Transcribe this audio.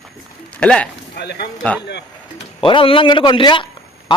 അല്ലേ? ഒരെണ്ണം അങ്ങോട്ട് കൊണ്ടുവരിക.